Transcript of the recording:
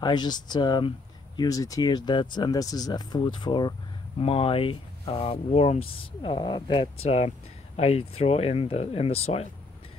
I just use it here. And this is a food for my worms that I throw in the soil.